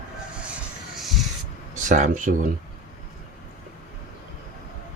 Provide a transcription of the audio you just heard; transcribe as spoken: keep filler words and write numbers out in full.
สามศูนย์